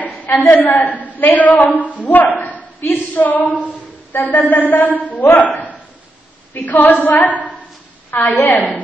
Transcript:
And then later on, work. Be strong. Dun, dun, dun, dun, work. Because what? I am.